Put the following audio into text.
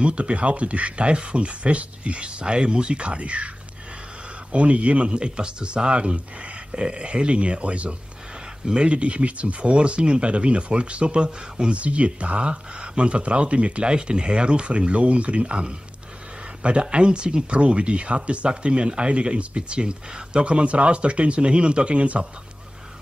Mutter behauptete steif und fest, ich sei musikalisch. Ohne jemandem etwas zu sagen, Hellinge also, meldete ich mich zum Vorsingen bei der Wiener Volksoper und siehe da, man vertraute mir gleich den Heerrufer im Lohengrin an. Bei der einzigen Probe, die ich hatte, sagte mir ein eiliger Inspizient, da kommen Sie raus, da stehen Sie hin und da gingen Sie ab.